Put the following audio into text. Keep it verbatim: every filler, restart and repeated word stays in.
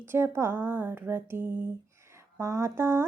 చ పార్వతీ మాతా.